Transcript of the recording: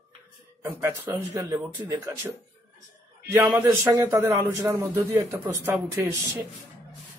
এবং প্যাথোলজিক্যাল ল্যাবরেটরিদের কাছেও, যে আমাদের সঙ্গে তাদের আলোচনার মধ্য দিয়ে একটা প্রস্তাব উঠে এসেছে।